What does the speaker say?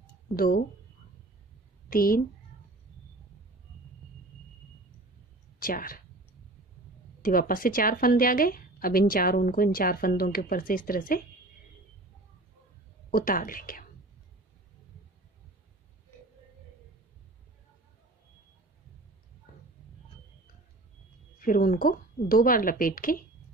2 3 4। तो वापस से 4 फंदे आ गए। अब इन चार ऊन को इन चार फंदों के ऊपर से इस तरह से उतार लेंगे। फिर उनको दो बार लपेट के।